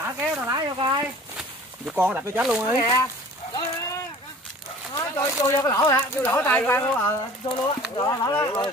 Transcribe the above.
Kéo tao lái vô coi. Con đập cho chết luôn ấy. Nó cho vô cái lỗ hả? Vô lỗ tay qua luôn, vô luôn á. Lỗ đó.